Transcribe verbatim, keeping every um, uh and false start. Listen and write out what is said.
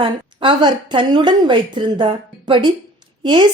அவர் தன்னுடன் வைத்திருந்தார். இப்படி இயேசு.